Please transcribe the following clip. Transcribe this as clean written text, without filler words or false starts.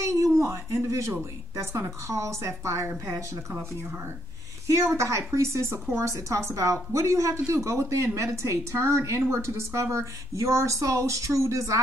You want individually that's going to cause that fire and passion to come up in your heart. Here with the High Priestess, of course, it talks about what do you have to do? Go within, meditate, turn inward to discover your soul's true desire.